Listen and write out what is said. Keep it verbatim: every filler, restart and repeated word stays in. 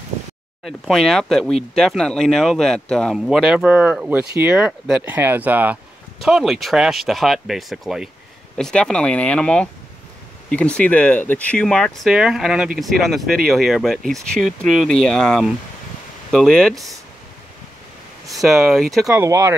I wanted to point out that we definitely know that um, whatever was here that has uh, totally trashed the hut, basically. It's definitely an animal. You can see the, the chew marks there. I don't know if you can see it on this video here, but he's chewed through the, um, the lids. So he took all the water.